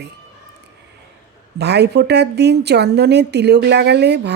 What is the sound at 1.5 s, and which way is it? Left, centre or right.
A woman's voice, right.